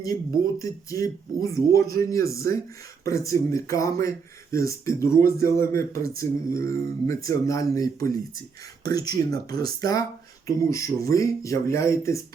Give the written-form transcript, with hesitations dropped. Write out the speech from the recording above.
Бути ті узгоджені з працівниками, з підрозділами Національної поліції. Причина проста, тому що ви являєтесь.